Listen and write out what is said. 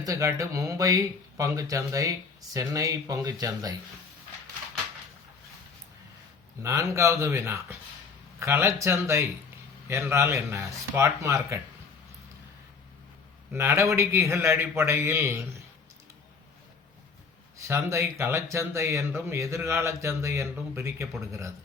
எடுத்துக்காட்டு மும்பை பங்குச்சந்தை, சென்னை பங்குச்சந்தை. நான்காவது வினா, களச்சந்தை என்றால் என்ன? Spot market. நடவடிக்கைகள் அடிப்படையில் சந்தை களச்சந்தை என்றும் எதிர்கால சந்தை என்றும் பிரிக்கப்படுகிறது.